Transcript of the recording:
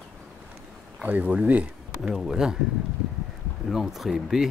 A évolué. Alors voilà, l'entrée B.